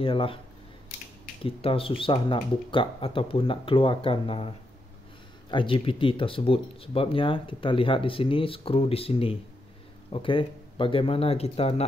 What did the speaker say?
Ialah kita susah nak buka ataupun nak keluarkan IGBT tersebut. Sebabnya kita lihat di sini, skru di sini. Okey, bagaimana kita nak